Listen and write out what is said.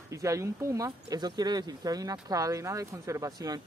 Y si hay un puma, eso quiere decir que hay una cadena de conservación.